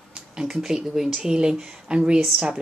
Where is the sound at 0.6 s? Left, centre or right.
Centre.